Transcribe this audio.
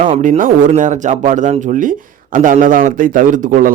அப்படின்னா ஒரு நேரம் சாப்பாடு தான் சொல்லி அந்த அன்னதானத்தை தவிர்த்து கொள்ளலாம்.